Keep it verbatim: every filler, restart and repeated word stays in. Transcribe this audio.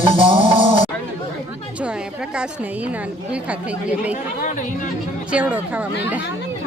જો અહીંયા પ્રકાશ ને ઈના ભૂખા થઈ ગયા બે, ચેવડો ખાવા માંડ્યા.